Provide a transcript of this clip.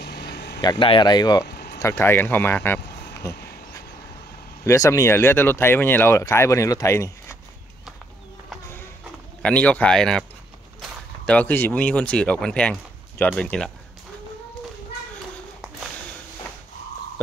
อยากได้อะไรก็ทักทายกันเข้ามานะครับ เหลือส่ำนี้เหลือแต่รถไถไม่ใช่เราขายบ่นี่รถไถนี่ คันนี้ก็ขายนะครับ แต่ว่าคือสิบ่มีคนซื้อดอกมันแพง จอดไว้นี่ละ